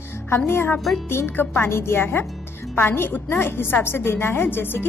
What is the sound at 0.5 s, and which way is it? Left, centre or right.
Speech, left.